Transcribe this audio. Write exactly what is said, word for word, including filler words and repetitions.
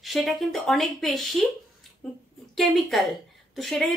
সেটা কিন্তু অনেক বেশি কেমিক্যাল। তো সেটা।